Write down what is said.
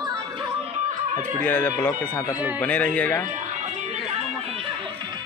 भोजपुरिया राजा blog के साथ आप लोग बने रहिएगा।